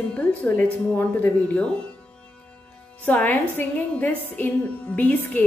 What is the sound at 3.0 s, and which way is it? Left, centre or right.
A woman's voice, left.